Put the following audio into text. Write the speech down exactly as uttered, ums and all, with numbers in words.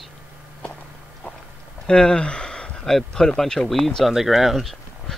Yeah, I put a bunch of weeds on the ground.